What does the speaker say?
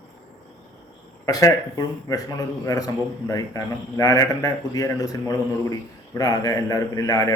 പക്ഷേ ഇപ്പോഴും വിഷമമുള്ളൊരു വേറെ സംഭവം ഉണ്ടായി. കാരണം ലാലേട്ടന്റെ പുതിയ രണ്ട് സിനിമകൾ വന്നതോടുകൂടി ഇവിടെ ആകെ എല്ലാവരും പിന്നെ.